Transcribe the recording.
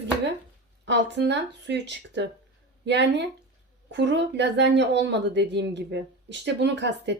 Gibi altından suyu çıktı. Yani kuru lazanya olmadı dediğim gibi. İşte bunu kastettim.